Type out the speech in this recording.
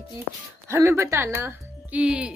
कि हमें बताना कि।